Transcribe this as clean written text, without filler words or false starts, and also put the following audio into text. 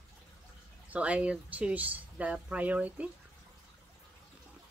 So I choose the priority.